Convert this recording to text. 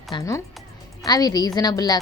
చెప్తాను. అవి రీజనబుల్.